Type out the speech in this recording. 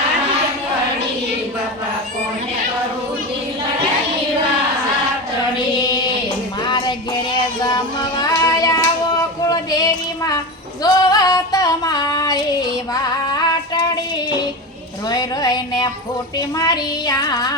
આંખડી, બાપા કોને કરું દિલડાની વાતડી. મારે ઘેરે જમવા આવો કુળદેવીમાં, જોવા તમારી વાટડી, રોઈ રોઈને ફૂટી મારી.